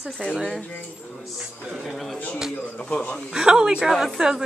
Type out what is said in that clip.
Taylor. Holy crap, it's so.